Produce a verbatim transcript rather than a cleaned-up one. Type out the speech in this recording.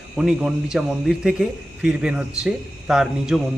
উনি গুন্ডিচা মন্দির থেকে ফিরবেন হচ্ছে তার নিজ মন্দির।